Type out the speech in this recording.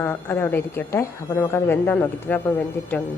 അതവിടെ ഇരിക്കട്ടെ. അപ്പോൾ നമുക്കത് വെന്താൻ നോക്കിയിട്ടില്ല. അപ്പോൾ വെന്തിട്ടുണ്ട്.